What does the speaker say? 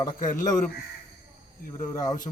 അടക്കം എല്ലാവരും ഇവരെ ഒരു ആവശ്യം.